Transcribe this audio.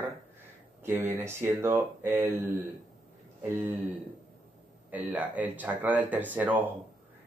Que viene siendo el chakra del tercer ojo.